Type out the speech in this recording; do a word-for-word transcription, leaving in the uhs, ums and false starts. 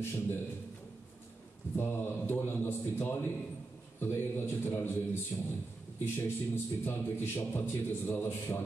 Shëndet. Tha, dola nga spitali dhe erdha që të realizoj misionin. Isha i shtrirë në spital dhe kisha patjetër se ta dhash fjalën.